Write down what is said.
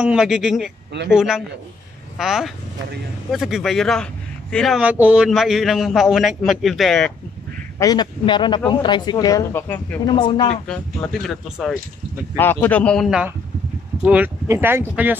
Magiging unang, ha? O sa Gibayra. Sino maunang mag-event? Ayun, na, meron na pong tricycle. Sino mauna? Ako daw mauna. Well, hintayin ko kayo.